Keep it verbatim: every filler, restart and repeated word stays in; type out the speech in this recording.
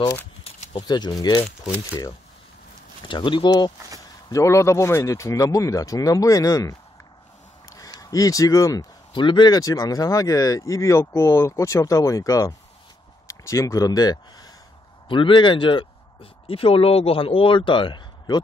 없애주는 게 포인트예요. 자, 그리고 이제 올라오다 보면 이제 중단부입니다. 중단부에는 이 지금 블루베리가 지금 앙상하게 잎이 없고 꽃이 없다 보니까 지금 그런데, 블루베리가 이제 잎이 올라오고 한 오월달.